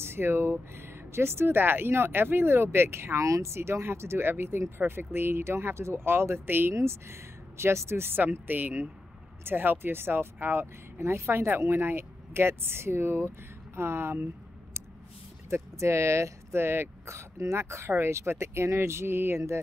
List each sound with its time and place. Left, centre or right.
0.0 s speech: right
3.3 s speech: right
6.7 s speech: right
15.5 s speech: right